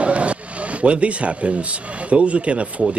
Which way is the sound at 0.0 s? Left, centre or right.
Right.